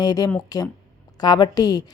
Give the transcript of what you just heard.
అనేదే ముఖ్యం. కాబట్టి.